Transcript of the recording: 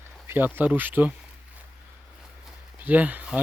Fiyatlar uçtu. Bize.